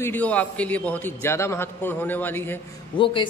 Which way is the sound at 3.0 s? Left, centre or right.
Left.